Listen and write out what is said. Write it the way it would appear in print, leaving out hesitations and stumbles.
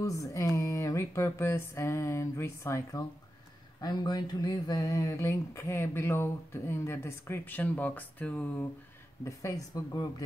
Repurpose and recycle. I'm going to leave a link below in the description box to the Facebook group.